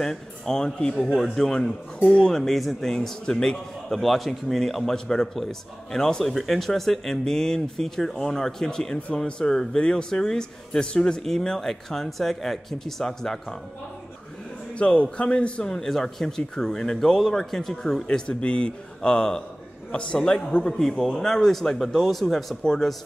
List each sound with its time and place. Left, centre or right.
0.0 s a man's voice: centre
14.8 s speech: left; by 18.0 s centre
18.0 s a man's voice: centre